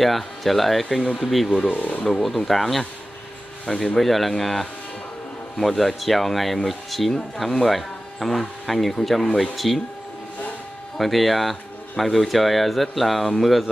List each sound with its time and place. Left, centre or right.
0.0 s speech: centre
1.7 s speech: left
2.2 s speech: centre
11.0 s speech: centre